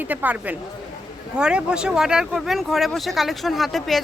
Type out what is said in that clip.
নিতে পারবেন। ঘরে বসে অর্ডার করবেন, ঘরে বসে কালেকশন হাতে পেয়ে।